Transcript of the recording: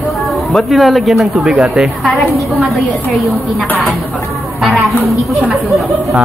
Ba't nilalagyan ng tubig, ate? Para hindi po matuyo, sir, yung pinaka ano po. Para hindi po siya masunog.